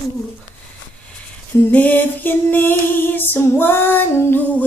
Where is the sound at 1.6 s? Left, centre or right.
Left.